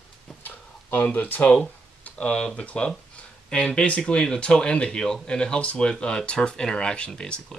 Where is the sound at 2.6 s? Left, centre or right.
Centre.